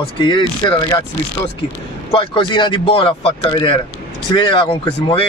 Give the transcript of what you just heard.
Ieri sera, ragazzi, Ristovski qualcosina di buono l'ha fatta vedere. Si vedeva comunque si muoveva.